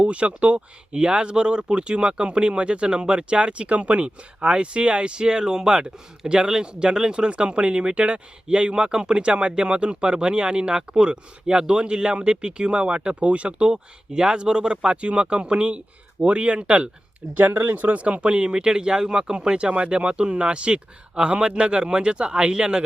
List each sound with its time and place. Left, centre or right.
0.0 s speech: right
13.7 s speech: right
17.3 s speech: right